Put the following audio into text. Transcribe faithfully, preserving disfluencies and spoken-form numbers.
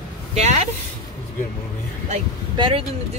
Dad? It's a good movie. Like, better than the